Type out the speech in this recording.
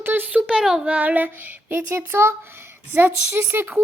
To jest superowe, ale wiecie co? Za 3 sekundy.